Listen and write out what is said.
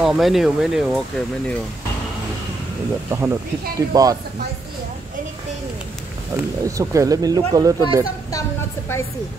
Oh, menu, menu. Okay, menu. We got 150 baht. Spicy, huh? Anything. It's okay. Let me look a little bit. Somtam not spicy.